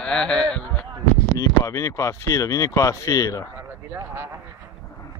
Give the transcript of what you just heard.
Vieni qua, vieni qua, fiero, vieni qua, fiero. Parla di là.